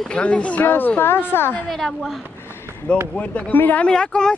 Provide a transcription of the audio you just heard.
¿Qué os pasa? Beber agua. Dos vueltas que Mira, mira cómo